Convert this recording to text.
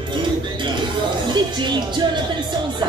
DJ Jonathan Souza.